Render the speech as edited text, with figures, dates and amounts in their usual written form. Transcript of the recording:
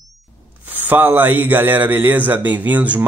Fala aí, galera, beleza? Bem-vindos.